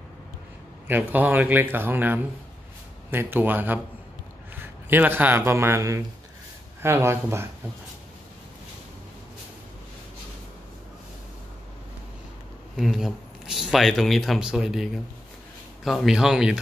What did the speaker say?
ครับก็ห้องเล็กๆกับห้องน้ำ ในตัวครับ นี่ราคาประมาณ500กว่าบาทครับ ครับไฟตรงนี้ทำสวยดีครับ ก็มีห้องมี